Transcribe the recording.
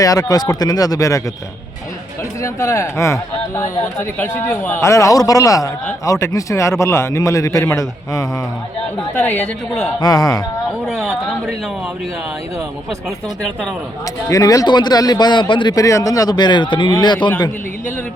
ಯಾರು ಕಳ್ಸ್ಕೊಡ್ತೀನಿ ಅಂದರೆ ಅದು ಬೇರೆ ಆಗುತ್ತೆ. ಅವ್ರು ಕಳ್ಸ್ರಿ ಅಂತಾರೆ. ಅದು ಒಂದ್ಸರಿ ಕಳ್ಸಿದ್ವಿ. ಅಲ್ಲ, ಅವ್ರು ಬರಲ್ಲ, ಅವ್ರ ಟೆಕ್ನಿಷಿಯನ್ ಯಾರು ಬರಲ್ಲ ನಿಮ್ಮಲ್ಲಿ ರಿಪೇರಿ ಮಾಡೋದು. ಹಾಂ ಹಾಂ ಹಾಂ ಅವ್ರು ಇರ್ತಾರೆ ಏಜೆಂಟ್ಗಳು. ಹಾಂ ಹಾಂ ಅವರು ತಗೊಂಬರ್ರಿ, ನಾವು ಅವ್ರಿಗೆ ಇದು ವಾಪಸ್ ಕಳಿಸ್ತೇವೆ ಅಂತ ಹೇಳ್ತಾರೆ ಅವರು. ಈಗ ನೀವು ಎಲ್ಲಿ ತೊಗೊಂತೀರಿ ಅಲ್ಲಿ ಬಂದು ರಿಪೇರಿ ಅಂತಂದ್ರೆ ಅದು ಬೇರೆ ಇರುತ್ತೆ. ನೀವು ಇಲ್ಲೇ ತೊಗೊಂಡು ಇಲ್ಲೆಲ್ಲ.